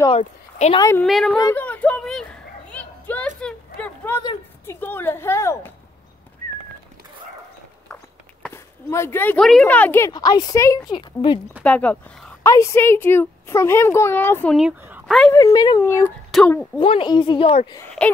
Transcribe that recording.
Yard. And I minimum. Told me, you, Justin, your brother, to go to hell. My great What do you not get? I saved you. Back up. I saved you from him going off on you. I even minimum you to 1 easy yard. And